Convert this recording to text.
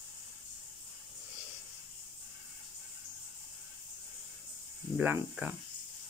Blanca.